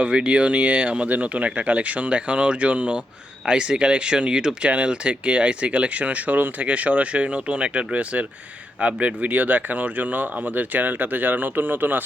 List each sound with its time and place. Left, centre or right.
0.0 s speech: right